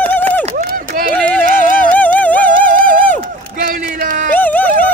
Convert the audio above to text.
Go Lila! Go Lila!